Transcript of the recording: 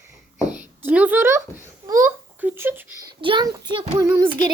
Dinozoru bu küçük cam kutuya koymamız gerekiyor.